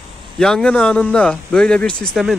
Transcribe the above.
Yangın anında böyle bir sistemin